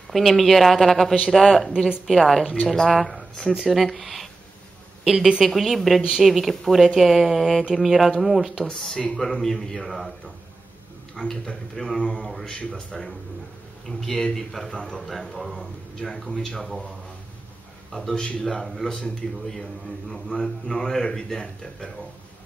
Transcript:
Quindi è migliorata la capacità di respirare, Di cioè la respirare, sì. funzione, il disequilibrio dicevi che pure ti è migliorato molto. Sì, quello mi è migliorato, anche perché prima non riuscivo a stare in piedi per tanto tempo, già incominciavo ad oscillare, me lo sentivo io, non era evidente però.